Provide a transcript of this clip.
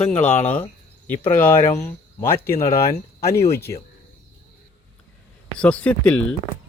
ങ്ങളാണ് ഇപ്രകാരം മാറ്റി നടാൻ അനുയോജ്യം. സസ്യത്തിൽ